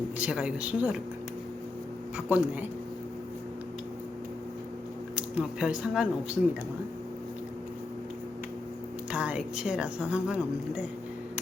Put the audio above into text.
제가 이거 순서를 바꿨네. 별 상관은 없습니다만 다 액체라서 상관없는데.